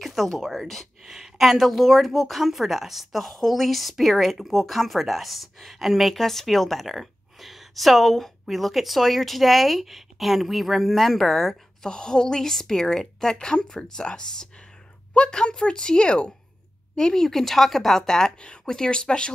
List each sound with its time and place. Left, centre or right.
0.0 s speech: centre
1.0 s a woman's voice: centre; by 19.3 s left